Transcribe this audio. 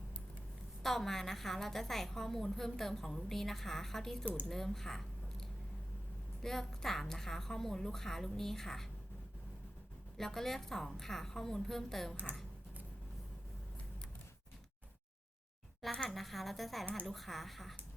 ต่อมานะคะ เราจะใส่ข้อมูลเพิ่มเติมของลูกหนี้นะคะ เข้าที่ศูนย์เริ่มค่ะ เลือก 3 นะคะ ข้อมูลลูกค้าลูกหนี้ค่ะ แล้วก็เลือก 2 ค่ะ ข้อมูลเพิ่มเติมค่ะ รหัสนะคะ เราจะใส่รหัสลูกค้าค่ะ